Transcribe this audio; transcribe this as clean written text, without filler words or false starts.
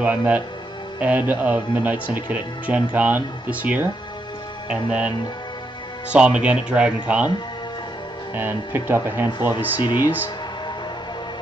I met Ed of Midnight Syndicate at Gen Con this year, and then saw him again at DragonCon and picked up a handful of his CDs.